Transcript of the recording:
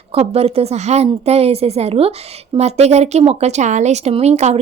కొబ్బరితో సహా అంతా వేసేసారు. మా అత్తయ్య గారికి మొక్కలు చాలా ఇష్టము. ఇంకా ఆవిడ.